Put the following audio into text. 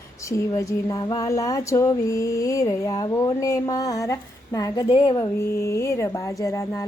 શિવજીના વાલા છો વીર, આવો ને મારા નાગદેવ વીર. બાજરાના.